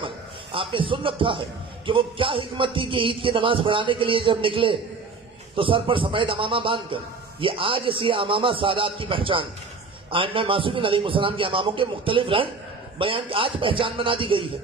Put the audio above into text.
आपने सुन रखा है कि वो क्या हिकमत थी कि ईद की नमाज पढ़ाने के लिए जब निकले तो सर पर सफेद अमामा बांधकर, ये आज इसी अमामा सादात की पहचान, आइम्मा मासूमीन अलैहिस्सलाम के अमामों के मुख्तलिफ रंग बयान आज पहचान बना दी गई है।